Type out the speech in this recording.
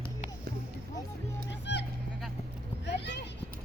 Geldi.